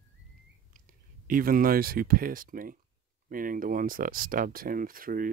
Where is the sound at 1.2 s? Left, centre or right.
Right.